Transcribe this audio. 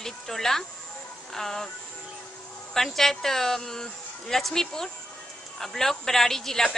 दलित टोला, panchayat Laxmipur, block Barari, जिला।